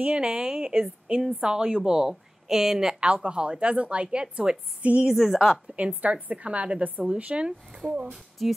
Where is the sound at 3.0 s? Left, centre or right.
Right.